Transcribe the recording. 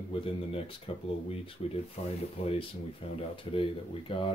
Within the next couple of weeks, we did find a place, and we found out today that we got